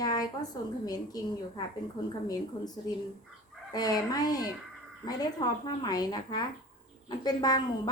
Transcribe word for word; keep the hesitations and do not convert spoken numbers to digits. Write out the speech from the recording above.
ยายก็โซนเขมรจริงอยู่ค่ะ เป็นคนเขมรคนสุรินทร์แต่ไม่ไม่ได้ทอผ้าไหมนะคะ มันเป็นบางหมู่บ้าน